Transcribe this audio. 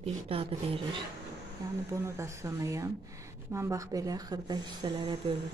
Bir dadı verir. Yəni bunu da sınayın. Mən bax belə xırda hissələrə bölürəm.